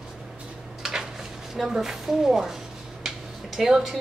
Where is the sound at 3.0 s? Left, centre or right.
Centre.